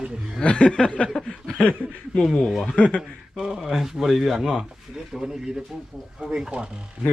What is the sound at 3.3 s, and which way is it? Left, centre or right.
Speech, centre.